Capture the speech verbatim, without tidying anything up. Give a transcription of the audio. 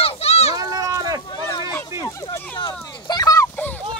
Non è legale, maledetti!